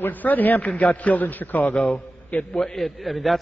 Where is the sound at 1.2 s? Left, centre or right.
Left.